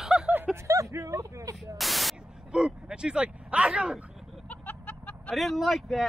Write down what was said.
You and boom, and she's like, I didn't like that.